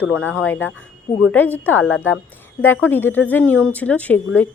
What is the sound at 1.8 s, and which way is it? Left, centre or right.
Speech, left.